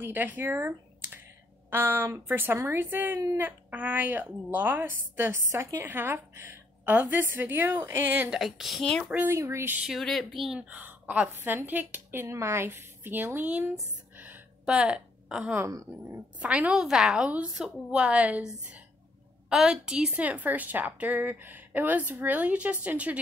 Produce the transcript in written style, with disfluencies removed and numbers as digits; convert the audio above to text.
Leeda here. For some reason, I lost the second half of this video and I can't really reshoot it being authentic in my feelings. But Final Vows was a decent first chapter. It was really just introducing